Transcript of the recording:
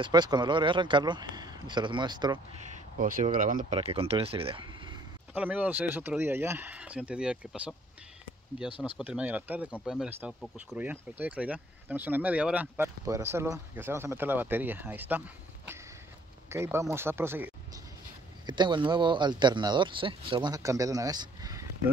Después, cuando logre arrancarlo, se los muestro o sigo grabando para que continúe este video. Hola amigos, es otro día ya, siguiente día que pasó. Ya son las 4:30 de la tarde, como pueden ver está un poco oscuro ya, pero todavía hay claridad. Tenemos una media hora para poder hacerlo, que se vamos a meter la batería, ahí está. Ok, vamos a proseguir. Aquí tengo el nuevo alternador, ¿sí? Se lo vamos a cambiar de una vez. Lo